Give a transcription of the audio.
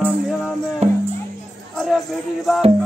मेला में। अरे बेटी रे बाप।